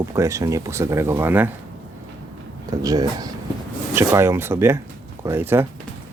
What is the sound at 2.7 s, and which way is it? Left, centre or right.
Speech, centre.